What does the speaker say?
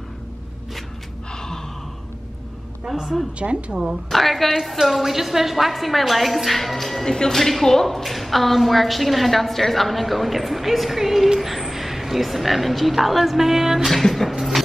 That was so gentle. All right guys, so we just finished waxing my legs. They feel pretty cool. We're actually gonna head downstairs. I'm gonna go and get some ice cream. Use some M&G dollars, man.